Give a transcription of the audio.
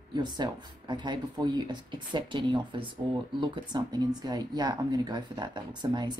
yourself, okay, before you accept any offers or look at something and say, yeah, I'm going to go for that. That looks amazing.